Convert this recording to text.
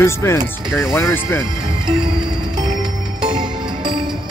Two spins. You gotta get one every spin.